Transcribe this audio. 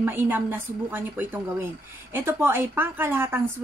Mainam na subukan niyo po itong gawin. Ito po ay pangkalahatang